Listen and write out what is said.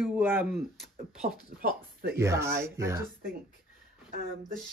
Pots that you buy. I just think the